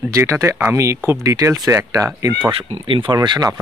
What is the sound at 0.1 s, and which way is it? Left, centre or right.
Speech, right.